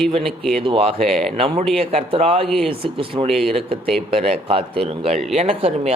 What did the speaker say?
ஜீவனுக்கு ஏதுவாக நம்முடைய கர்த்தராகிய இயேசு கிறிஸ்துவினுடைய இரக்கத்தை பெற காத்திருங்கள். எனக்கு அருமையான.